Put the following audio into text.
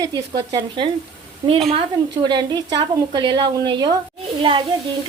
తీసుకొచ్చాను ఫ్రెండ్స్. మీరు మాత్రం చూడండి చేప ముక్కలు ఎలా ఉన్నాయో. ఇలాగే దీంట్లో.